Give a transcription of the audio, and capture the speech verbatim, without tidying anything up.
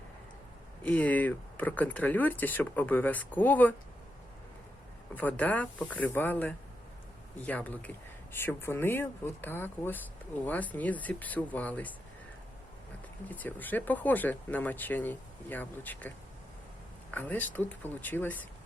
І проконтролюйте, щоб обов'язково вода покривала яблуки, щоб вони отак ось у вас не зіпсувались. От видите, вже похоже на мочені яблучка. Але ж тут получилось.